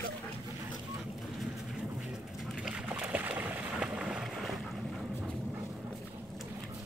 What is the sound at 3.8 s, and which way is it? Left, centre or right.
Boat, centre.